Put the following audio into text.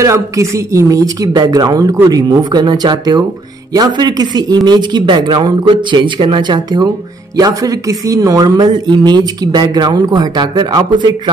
अगर आप किसी इमेज की बैकग्राउंड को रिमूव करना चाहते हो या फिर किसी इमेज की बैकग्राउंड को चेंज करना चाहते हो या फिर किसी नॉर्मल इमेज की बैकग्राउंड को हटाकर आप उसे